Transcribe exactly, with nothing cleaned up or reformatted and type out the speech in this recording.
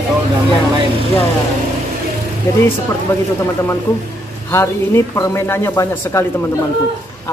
Dan lain-lain. Ya, ya. Jadi seperti begitu teman-temanku. Hari ini permainannya banyak sekali teman-temanku.